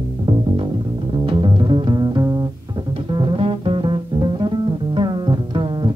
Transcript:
(no speech)